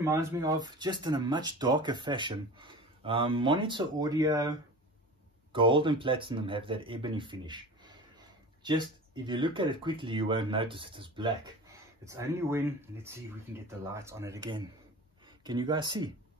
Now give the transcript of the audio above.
Reminds me of, just in a much darker fashion, Monitor Audio Gold and Platinum have that ebony finish. Just if you look at it quickly, you won't notice it is black. It's only when, let's see if we can get the lights on it again. Can you guys see?